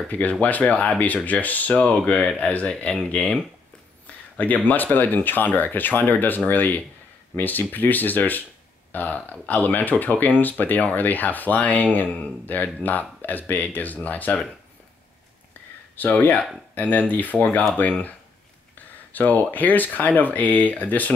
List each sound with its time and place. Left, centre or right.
0.1 s speech: left
4.6 s speech: left
16.0 s speech: left
19.1 s speech: left